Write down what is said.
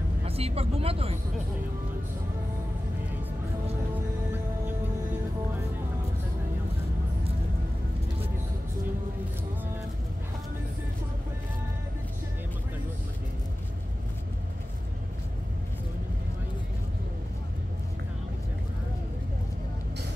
Masipag bumato eh.